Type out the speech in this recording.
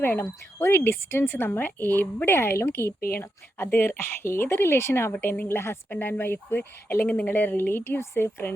വേണം? ഒരു ഡിസ്റ്റൻസ് നമ്മൾ എവിടെ ആയാലും കീപ്പ് ചെയ്യണം. അത് ഏത് റിലേഷൻ ആവട്ടെ, നിങ്ങളെ husband and wife അല്ലെങ്കിൽ നിങ്ങളുടെ റിലേറ്റീവ്സ്, ഫ്രണ്ട്സ്.